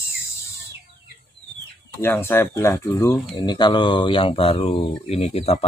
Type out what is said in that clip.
Yang saya belah dulu ini, kalau yang baru ini kita